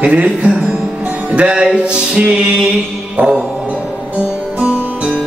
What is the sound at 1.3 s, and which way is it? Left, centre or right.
Speech, right.